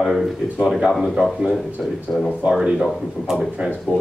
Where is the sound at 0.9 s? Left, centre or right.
Centre.